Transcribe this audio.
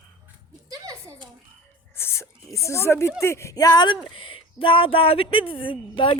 Bitti mi sezon? Susa bitti. Yarın daha bitmedi. Ben.